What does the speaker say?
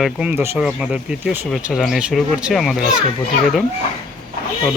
আলাইকুম দর্শক, আপনাদের প্রীতি ও শুভেচ্ছা জানিয়ে শুরু করছি আমাদের আজকের প্রতিবেদন। তো।